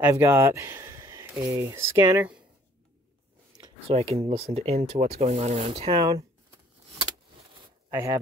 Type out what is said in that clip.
I've got a scanner so I can listen into what's going on around town. I have